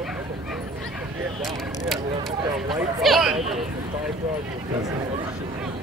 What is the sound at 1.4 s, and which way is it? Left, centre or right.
Speech, centre.